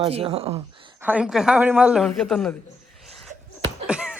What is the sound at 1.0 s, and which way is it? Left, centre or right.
A man's voice, centre.